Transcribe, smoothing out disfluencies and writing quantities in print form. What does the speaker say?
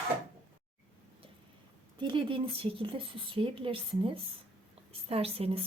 Dilediğiniz şekilde süsleyebilirsiniz. İsterseniz